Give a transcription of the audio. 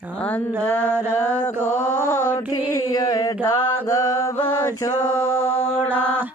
अंदर कोठी दाग बछोड़ा।